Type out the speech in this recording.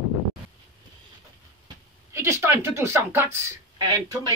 It is time to do some cuts and to make